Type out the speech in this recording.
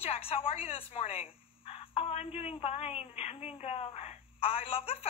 Jax, how are you this morning? Oh, I'm doing fine. I'm doing well. I love the